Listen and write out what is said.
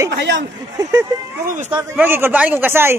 Hayang. Mo gikulbaan kong kasay.